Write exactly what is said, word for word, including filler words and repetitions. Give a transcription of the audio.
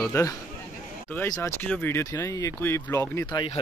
उधर। तो गाइस आज की जो वीडियो थी ना, ये कोई व्लॉग नहीं था, ये।